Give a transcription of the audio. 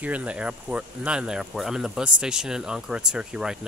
Here in the airport, not in the airport, I'm in the bus station in Ankara, Turkey right now.